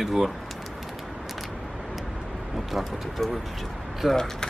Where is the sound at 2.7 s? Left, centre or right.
Centre.